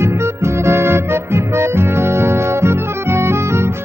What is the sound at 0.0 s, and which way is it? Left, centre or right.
Music, right.